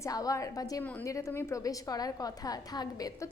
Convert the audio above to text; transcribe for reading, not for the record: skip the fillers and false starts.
যাওয়ার বা যে মন্দিরে তুমি প্রবেশ করার কথা থাকবে, তো।